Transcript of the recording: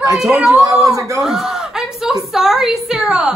I told you I wasn't going. I'm so sorry, Sarah.